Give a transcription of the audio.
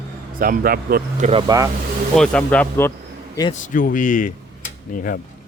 สำหรับรถกระบะ โอ้ยสำหรับรถ SUV นี่ครับ